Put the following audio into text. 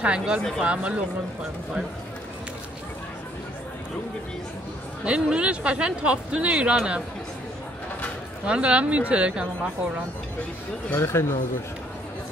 چنگال می‌خورم، ما لقمه می‌خوریم. این نونش قشنگ تافتون ایرانه. من دارم میترکم انقدر خوردم. ولی خیلی نازک.